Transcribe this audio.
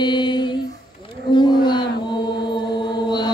O amor.